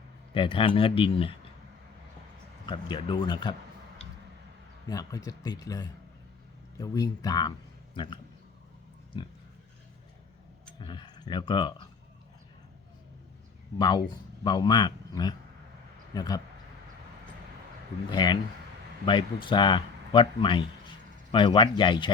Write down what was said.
แต่ถ้าเนื้อดินนะครับเดี๋ยวดูนะครับ เนี่ยก็จะติดเลย จะวิ่งตามนะครับ แล้วก็ เบาเบามาก นะครับ ขุนแผน ใบพุทราวัดใหม่ ไม่วัดใหญ่ชัย